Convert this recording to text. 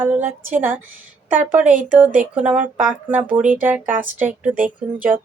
ভালো লাগছে না। তারপর এই তো দেখুন আমার পাকনা বুড়িটার কাজটা একটু দেখুন। যত।